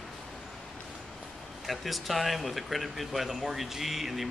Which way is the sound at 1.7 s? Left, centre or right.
Centre.